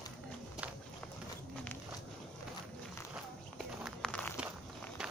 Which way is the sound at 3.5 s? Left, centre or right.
Centre.